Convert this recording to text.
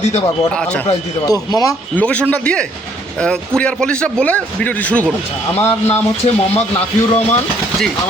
দিতে পারবো, একটা ভালো প্রাইস দিতে পারবো। তো মামা, লোকেশনটা দিয়ে কুরিয়ার পলিসিটা বলে ভিডিওটি শুরু করুন। আচ্ছা, আমার নাম হচ্ছে মোহাম্মদ নাফিউর রহমান। জি।